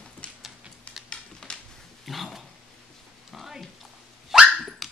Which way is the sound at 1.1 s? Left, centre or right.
Centre.